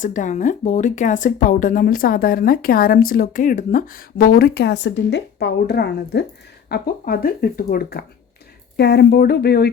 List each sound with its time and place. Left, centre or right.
0.0 s speech: left